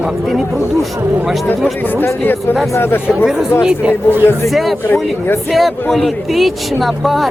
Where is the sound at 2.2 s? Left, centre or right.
Left.